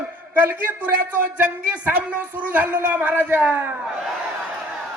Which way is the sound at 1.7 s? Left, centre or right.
Right.